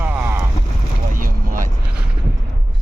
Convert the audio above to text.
Твою мать.